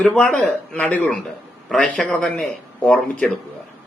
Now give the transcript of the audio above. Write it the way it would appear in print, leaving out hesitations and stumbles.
ഒരുപാട് നടികളുണ്ട്, പ്രേക്ഷകർ തന്നെ ഓർമ്മിച്ചെടുക്കുക.